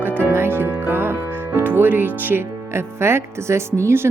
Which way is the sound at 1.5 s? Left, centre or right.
Right.